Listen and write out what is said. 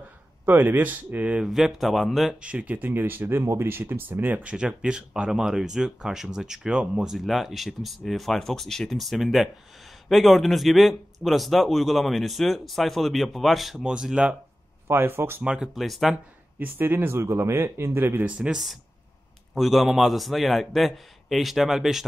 Böyle bir web tabanlı şirketin geliştirdiği mobil işletim sistemine yakışacak bir arama arayüzü karşımıza çıkıyor Mozilla Firefox işletim sisteminde. Ve gördüğünüz gibi burası da uygulama menüsü. Sayfalı bir yapı var. Mozilla Firefox Marketplace'ten istediğiniz uygulamayı indirebilirsiniz. Uygulama mağazasında genellikle HTML5.